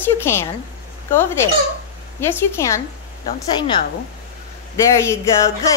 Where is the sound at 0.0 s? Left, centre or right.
Centre.